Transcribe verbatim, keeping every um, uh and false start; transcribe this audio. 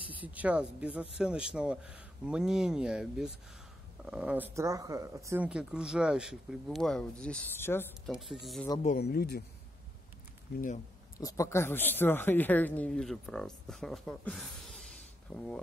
И сейчас, без оценочного мнения, без э, страха оценки окружающих, пребываю вот здесь и сейчас. Там, кстати, за забором люди меня успокаивают, что я их не вижу просто. Вот.